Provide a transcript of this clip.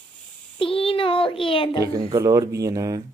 तीन हो गए हैं। एक अंकल और भी है ना।